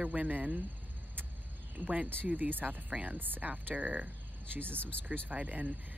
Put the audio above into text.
Women went to the south of France after Jesus was crucified and